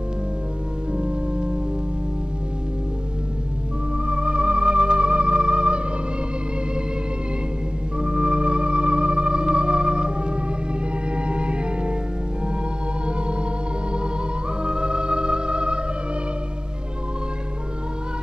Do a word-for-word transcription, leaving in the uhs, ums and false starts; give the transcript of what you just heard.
(no speech)